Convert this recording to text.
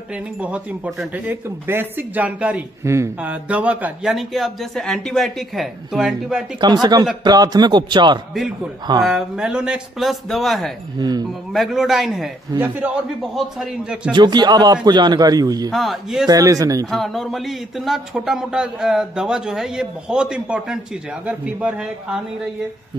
Training बहुत important है। एक बेसिक जानकारी दवा का, यानी कि अब जैसे एंटीबायोटिक है तो एंटीबायोटिक कम से कम प्राथमिक उपचार। बिल्कुल। हाँ। मेलोनेक्स प्लस दवा है, मैग्लोडाइन है, या फिर और भी बहुत सारी इंजेक्शन जो कि अब आपको जानकारी हुई है। हाँ, ये पहले से नहीं थी। हाँ, नॉर्मली इतना छोटा मोटा दवा जो है ये बहुत इंपॉर्टेंट चीज है। अगर फीवर है, खा नहीं रही है।